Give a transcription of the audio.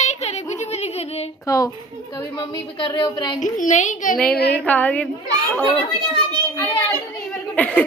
नहीं करे, कुछ भी नहीं कर रहे। खाओ। कभी मम्मी भी कर रहे हो प्रैंक? नहीं कर। नहीं नहीं, खा के खाओ। अरे आज नहीं, मेरे को।